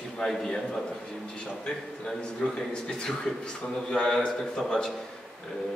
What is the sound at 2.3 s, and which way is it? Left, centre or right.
A man's voice, centre.